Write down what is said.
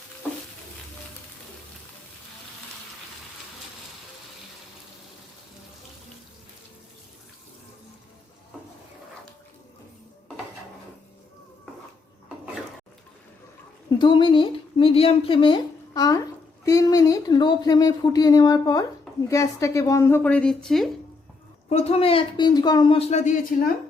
2 minute medium ফ্লেমে আর 3 minute লো ফ্লেমে ফুটিয়ে নেওয়ার পর গ্যাসটাকে বন্ধ করে দিচ্ছি। প্রথমে 1 পিঞ্চ গরম মশলা দিয়েছিলাম।